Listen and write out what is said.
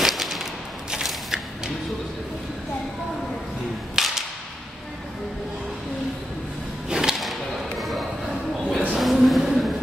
何をしようとしてるの？思い出した。